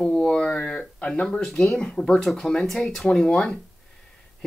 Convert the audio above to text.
For a numbers game, Roberto Clemente, 21.